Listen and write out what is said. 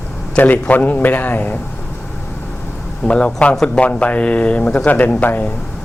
จะหลีกพ้นไม่ได้ เหมือนเราขว้างฟุตบอลไปมันก็กระเด็นไป